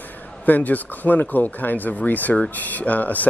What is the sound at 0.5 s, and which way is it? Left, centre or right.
Speech, left.